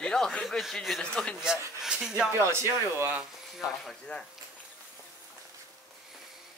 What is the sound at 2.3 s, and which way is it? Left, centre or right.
Speech, right.